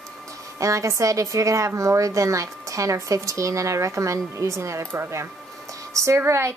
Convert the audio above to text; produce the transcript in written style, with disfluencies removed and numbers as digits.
And like I said, if you're going to have more than like 10 or 15, then I recommend using the other program. ServerIQ